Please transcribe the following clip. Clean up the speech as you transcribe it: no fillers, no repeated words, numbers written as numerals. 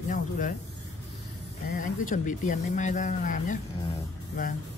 Nhau chỗ đấy. Đấy, anh cứ chuẩn bị tiền anh mai ra làm nhé. Vâng.